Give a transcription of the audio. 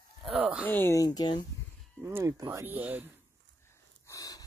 Oh. Hey, Lincoln. Let me pet you, bud.